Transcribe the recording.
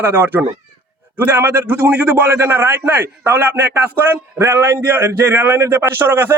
দেওয়ার জন্য। যদি উনি যদি বলে যে না রাইট নাই, তাহলে আপনি এক কাজ করেন, রেল লাইন দিয়ে যে রেল লাইনের যে পাশে সড়ক আছে।